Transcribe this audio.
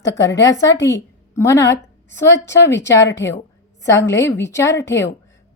करण्यासाठी मनात स्वच्छ विचार ठेव, चांगले विचार ठेव.